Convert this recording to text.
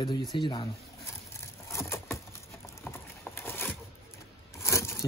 这头一车鸡蛋了。